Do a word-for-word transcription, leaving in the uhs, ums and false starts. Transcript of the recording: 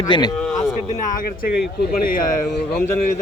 দিনে? আজকের দিনে আগের চেয়ে কুরবানি আহ, রমজানের।